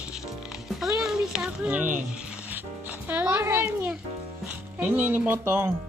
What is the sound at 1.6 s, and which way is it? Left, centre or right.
Speech, right.